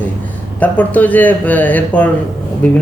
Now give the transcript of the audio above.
তারপর তো যে এরপর বিভিন্ন।